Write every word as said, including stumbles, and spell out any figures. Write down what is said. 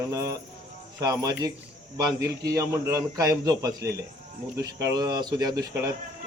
सामाजिक बांधिलकी या मंडळानं कायम जोपासलेली आहे. मग दुष्काळ असू द्या, दुष्काळात.